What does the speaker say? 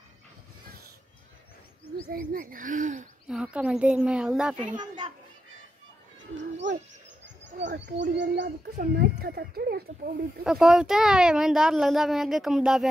ہاں، میں ہلدا پیا۔ اوئے، اوئے، پوڑی اللہ دی قسم، میں اتھاں تک چڑھیا تے پوڑی۔ او کوئی اُتے نہ آوے، میں ڈر لگدا پیا، اگے کمبدا پیا۔